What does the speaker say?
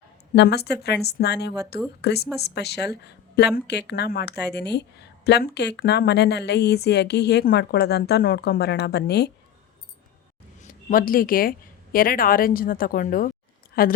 ನಮಸ್ತೆ ಫ್ರೆಂಡ್ಸ್, ನಾನಿವತ್ತು Christmas special plum ಕೇಕ್ನ ಮಾಡ್ತಾಯಿದ್ದೀನಿ. ಪ್ಲಮ್ ಕೇಕ್ನ ಮನೆಯಲ್ಲೇ ಈಸಿಯಾಗಿ ಹೇಗೆ ಮಾಡ್ಕೊಳ್ಳೋದಂತ ನೋಡ್ಕೊಂಬರೋಣ ಬನ್ನಿ. ಮೊದಲಿಗೆ ಎರಡು ಆರೆಂಜನ್ನ ತಗೊಂಡು.